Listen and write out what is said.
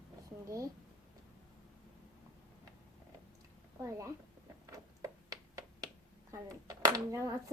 Şimdi böyle. Kameramı.